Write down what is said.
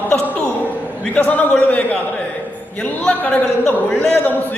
ಮತ್ತಷ್ಟು ವಿಕಸನಗೊಳ್ಳಬೇಕಾದರೆ ಎಲ್ಲ ಕಡೆಗಳಿಂದ ಒಳ್ಳೆಯದನ್ನು.